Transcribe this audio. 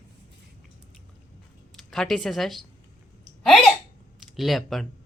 ખાટી છે સાસ? હેડ. લે પણ.